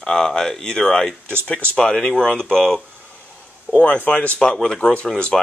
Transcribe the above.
Either I just pick a spot anywhere on the bow, or I find a spot where the growth ring is